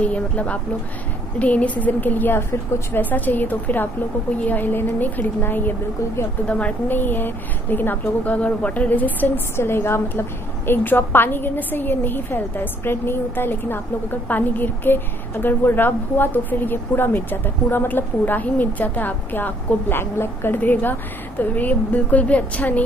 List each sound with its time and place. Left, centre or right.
0.0 s a woman's voice: left
6.4 s speech: left
7.0 s speech: left
9.6 s a woman's voice: left